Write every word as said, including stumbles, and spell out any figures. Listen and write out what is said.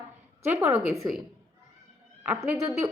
যে কোনো কিছুই। আপনি যদি।